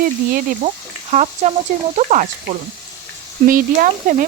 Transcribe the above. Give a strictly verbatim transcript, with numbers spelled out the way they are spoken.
দিয়ে দেব হাফ চামচের মতো পাঁচ ফোড়ন। মিডিয়াম ফ্লেমে।